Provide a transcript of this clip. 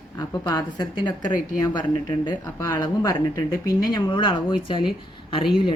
അപ്പോൾ പാദസരത്തിനൊക്കെ റേറ്റ് ഞാൻ പറഞ്ഞിട്ടുണ്ട്. അപ്പോൾ അളവും പറഞ്ഞിട്ടുണ്ട്. പിന്നെ നമ്മളോട് അളവ് ചോദിച്ചാൽ അറിയില്ല.